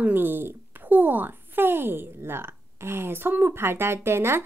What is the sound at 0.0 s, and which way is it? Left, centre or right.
Speech, right.